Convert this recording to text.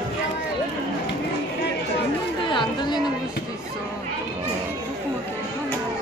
있는데 안 들리는 걸 수도 있어. 조그맣게.